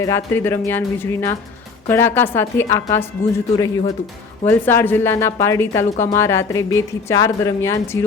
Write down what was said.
રાત્રિ દરમિયાન વીજળીના કડાકા સાથે આકાશ ગુંજતું રહ્યું હતું. વલસાડ જિલ્લાના પારડી તાલુકામાં રાત્રે 2થી 4 દરમિયાન 0.